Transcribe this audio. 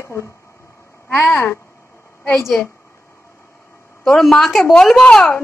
দেখুন, হ্যাঁ এই যে তোর মাকে বলবো।